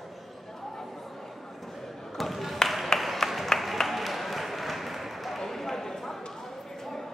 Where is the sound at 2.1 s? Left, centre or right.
Centre.